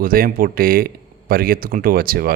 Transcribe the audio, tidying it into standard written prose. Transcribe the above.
ఉదయం పూటే పరిగెత్తుకుంటూ వచ్చేవాళ్ళు.